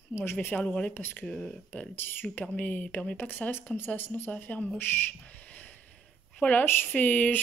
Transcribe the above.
Moi, je vais faire l'ourlet parce que le tissu permet pas que ça reste comme ça, sinon ça va faire moche. Voilà, je fais.